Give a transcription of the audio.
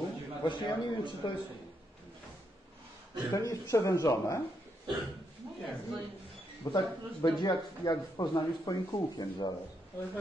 Właśnie ja nie wiem, czy to jest... Czy to nie jest przewężone? Bo tak będzie jak w Poznaniu z twoim kółkiem zaraz.